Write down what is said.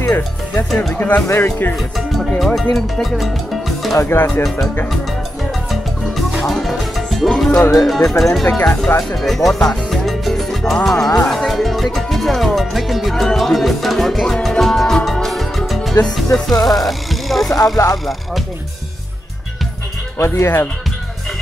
Here, just here, because I'm very curious. Okay, ahora quieren take it. Oh, gracias. Okay. So, diferente clase de botas. Ah. Take a picture or make a video? Video. Okay. Just habla, habla. Okay. What do you have?